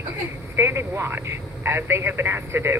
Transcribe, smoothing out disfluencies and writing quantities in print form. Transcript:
Okay. Standing watch, as they have been asked to do.